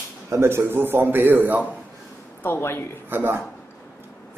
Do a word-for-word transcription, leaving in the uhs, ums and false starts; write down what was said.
係咪除褲放屁呢條友？多鬼餘。係咪啊？